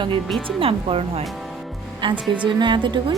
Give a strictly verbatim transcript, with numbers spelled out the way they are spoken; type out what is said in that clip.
রঙের বিচ নামকরণ হয়। আজকের জন্য এতটুকুই।